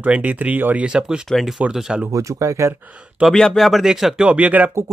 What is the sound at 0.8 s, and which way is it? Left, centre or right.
Speech, centre.